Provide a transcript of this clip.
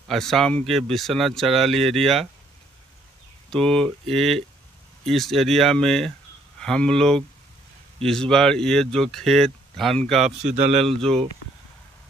असम के विश्वनाथ चारिआलि एरिया। तो ये इस एरिया में हम लोग इस बार ये जो खेत धान का ऑप्शनल जो।